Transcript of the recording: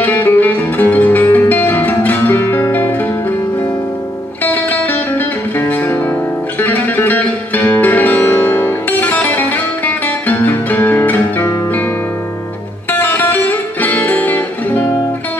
(no speech)